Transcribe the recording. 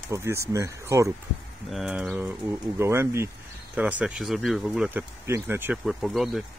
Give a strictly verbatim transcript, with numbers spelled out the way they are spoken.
powiedzmy, chorób u, u gołębi. Teraz jak się zrobiły w ogóle te piękne, ciepłe pogody,